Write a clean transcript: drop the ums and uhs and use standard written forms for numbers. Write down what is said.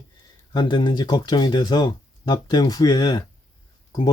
안 됐는지 걱정이 돼서 납땜 후에.